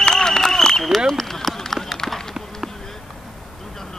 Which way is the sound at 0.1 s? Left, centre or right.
Centre.